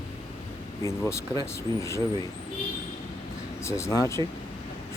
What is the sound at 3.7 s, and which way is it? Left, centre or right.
Speech, centre.